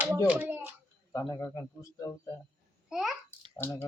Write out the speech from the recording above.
જો કાના કાકાને પૂછતા હતા. હે? કાના.